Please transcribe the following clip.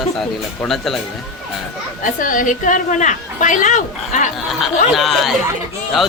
सारीला कोणाच्या लागलं हा. असं हे कर म्हणा, पाय लाव. नाही, राहू.